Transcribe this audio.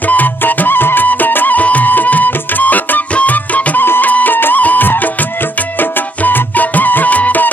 (no speech)